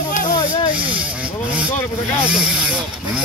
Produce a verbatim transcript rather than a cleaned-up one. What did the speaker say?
Mueva los motores, por si acaso.